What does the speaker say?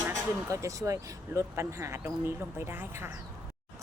มากขึ้นก็จะช่วยลดปัญหาตรงนี้ลงไปได้ค่ะ